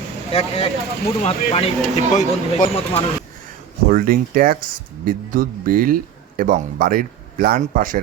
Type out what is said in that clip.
এক এক মুঠ পানি বন্দী হয়ে মতো মানুষ। হোল্ডিং ট্যাক্স, বিদ্যুৎ বিল এবং বাড়ির প্ল্যান পাশের।